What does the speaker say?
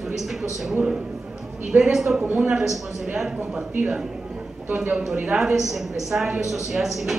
Turístico seguro y ver esto como una responsabilidad compartida, donde autoridades, empresarios, sociedad civil.